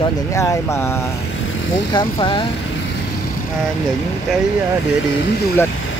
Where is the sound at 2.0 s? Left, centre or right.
Centre.